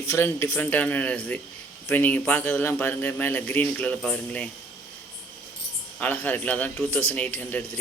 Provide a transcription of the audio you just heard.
Different டிஃப்ரெண்ட்டான இது. இப்போ நீங்கள் பார்க்கறதெல்லாம் பாருங்கள், மேலே க்ரீன் கலரில் பாருங்களேன், அழகாக இருக்குல்ல. அதான் 2800.